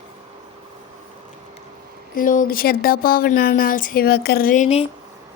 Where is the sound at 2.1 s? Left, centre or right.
Left.